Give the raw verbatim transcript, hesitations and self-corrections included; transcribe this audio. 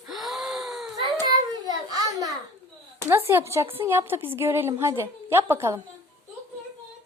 Ben yapacağım ama. Nasıl yapacaksın? Yap da biz görelim hadi. Yap bakalım.